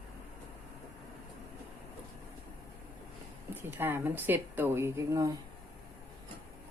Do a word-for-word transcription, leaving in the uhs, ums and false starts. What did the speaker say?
ที่ท่ามันเซ็ตโตอีกจักหน่อย